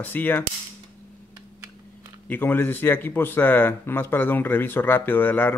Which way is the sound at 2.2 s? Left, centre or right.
Left.